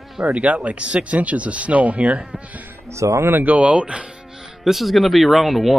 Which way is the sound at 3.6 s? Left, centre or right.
Right.